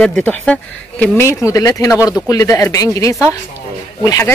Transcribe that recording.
بجد تحفة. كمية موديلات هنا برضو، كل ده 40 جنيه صح؟ والحاجات.